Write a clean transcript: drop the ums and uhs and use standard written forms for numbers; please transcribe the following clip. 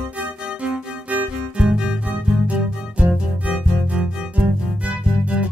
(no speech)